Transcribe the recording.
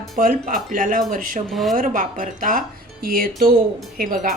Pulp आपल्याला वर्षभर वापरता येतो. हे बघा.